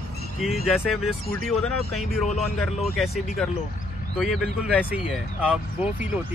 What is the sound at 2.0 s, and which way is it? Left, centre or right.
Speech, left.